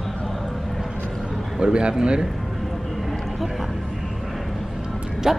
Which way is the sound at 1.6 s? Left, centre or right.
Right.